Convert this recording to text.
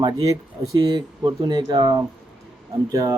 म्हाजी एक अशी एक परतून एक आमच्या.